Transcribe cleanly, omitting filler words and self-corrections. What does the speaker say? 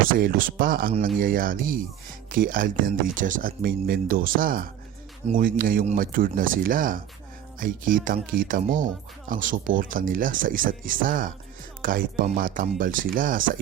Selos pa ang nangyayari kay Alden Richards at Maine Mendoza. Ngunit ngayong matured na sila, ay kitang-kita mo ang suporta nila sa isa't isa kahit pa matambal sila sa